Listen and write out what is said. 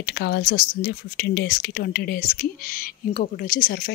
కావాల్సి వస్తుంది 15 డేస్కి, 20 డేస్కి. ఇంకొకటి వచ్చి సర్ఫ్.